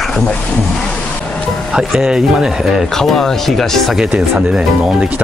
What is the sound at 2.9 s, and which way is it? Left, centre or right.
Speech, centre.